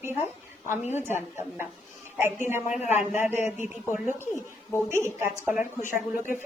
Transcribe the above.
হয়, আমিও জানতাম না। একদিন আমার রান্নার দিদি বলল কি, বৌদি কাঁচকলার খোসাগুলোকে।